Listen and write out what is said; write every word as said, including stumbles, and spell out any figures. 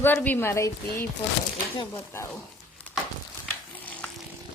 ગરબીમાં રહી હતી એ ફોટો છે, જો બતાવું.